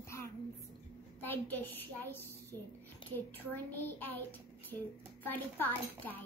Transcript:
Pounds. Legislation to 28 to 45 days.